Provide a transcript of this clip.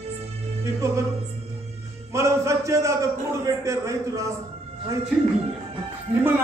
ఇంకొకరు మనం సచ్చేదాకా కూడు పెట్టే రైతురా. రైతు. మిమ్మల్ని.